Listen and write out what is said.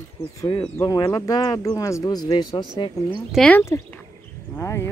Foi bom, ela dá umas duas vezes, só seca mesmo. Tenta? Ah, eu.